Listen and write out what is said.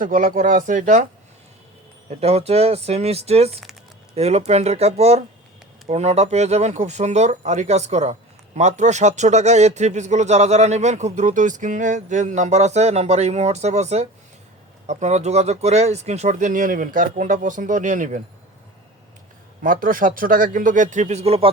গলা করা আছে। এটা এটা হচ্ছে সেমি স্টিচ। এগুলো প্যান্টের কাপড়, ওড়নাটা পেয়ে যাবেন খুব সুন্দর আরি কাজ করা। মাত্র 700 টাকা এই থ্রি পিসগুলো যারা যারা নেবেন খুব দ্রুত স্ক্রিনে যে নাম্বার আছে, নাম্বারে ইমো হোয়াটসঅ্যাপ আছে, আপনারা যোগাযোগ করে স্ক্রিনশট দিয়ে নিয়ে নেবেন। কার কোনটা পছন্দ নিয়ে নেবেন। মাত্র 700 টাকা কিন্তু এই থ্রি পিসগুলো।